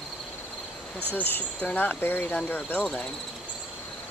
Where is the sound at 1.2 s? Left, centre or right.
Left.